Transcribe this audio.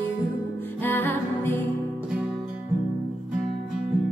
You and me.